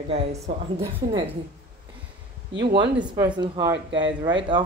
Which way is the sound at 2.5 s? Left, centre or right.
Right.